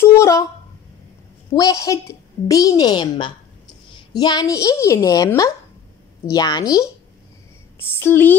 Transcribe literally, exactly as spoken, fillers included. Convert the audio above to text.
صورة واحد بينام. يعني إيه ينام؟ يعني sleep.